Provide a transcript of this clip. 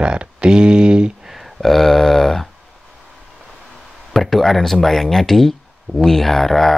Berarti berdoa dan sembahyangnya di wihara.